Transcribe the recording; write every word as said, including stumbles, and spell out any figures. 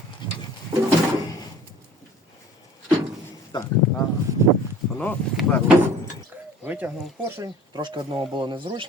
Так, ага. Воно вперлося. Витягнув поршень, трошки одного було незручно.